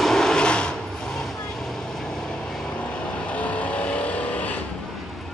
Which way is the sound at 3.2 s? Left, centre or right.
Left.